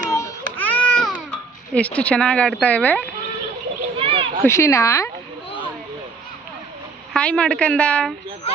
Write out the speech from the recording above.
ಎಷ್ಟು ಚೆನ್ನಾಗಿ ಆಡ್ತಾ ಇವೆ. ಖುಷಿನಾ? ಹಾಯ್ ಮಾಡ್ಕಂದ.